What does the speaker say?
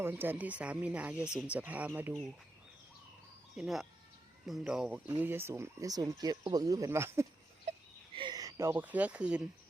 วันจันทร์ที่ 3 มีนายายสุมจะพามาดู นี่นะ เบิ่งดอกบักอื้อยายสุม ยายสุมเก็บ โอ้ บักอื้อเพิ่นว่า ดอกบักเขือคืน